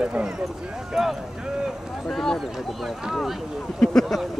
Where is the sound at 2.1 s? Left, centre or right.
Centre.